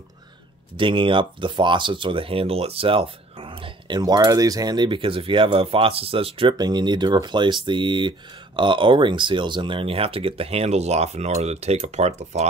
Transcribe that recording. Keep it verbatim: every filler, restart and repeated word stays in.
dinging up the faucets or the handle itself. And why are these handy? Because if you have a faucet that's dripping, you need to replace the uh, O-ring seals in there, and you have to get the handles off in order to take apart the faucet.